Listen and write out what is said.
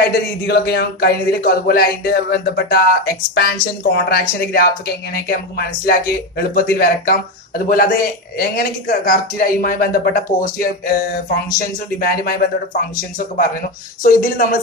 ആയിട്ട് രീതികളൊക്കെ ഞാൻ കഴിഞ്ഞതിൽ, അതുപോലെ അതിന്റെ ബന്ധപ്പെട്ട എക്സ്പാൻഷൻ കോൺട്രാക്ഷന്റെ ഗ്രാഫൊക്കെ എങ്ങനെയൊക്കെ നമുക്ക് മനസ്സിലാക്കി എളുപ്പത്തിൽ വരക്കാം, അതുപോലെ അത് എങ്ങനെയൊക്കെ കറക്റ്റ് അതുമായി ബന്ധപ്പെട്ട പോസിറ്റീവ് ഫങ്ഷൻസും ഡിമാൻഡുമായി ബന്ധപ്പെട്ട ഫങ്ഷൻസും ഒക്കെ പറഞ്ഞു. സോ ഇതിൽ നമ്മൾ